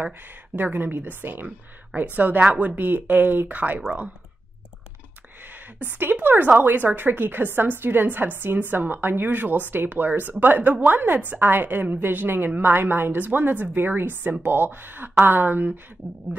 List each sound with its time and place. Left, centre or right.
0.6 s a woman's voice: right
5.5 s a woman's voice: right